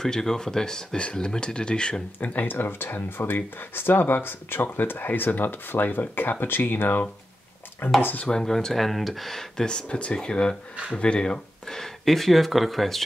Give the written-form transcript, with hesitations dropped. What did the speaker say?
Free to go for this limited edition, an 8 out of 10 for the Starbucks chocolate hazelnut flavor cappuccino. And this is where I'm going to end this particular video. If you have got a question,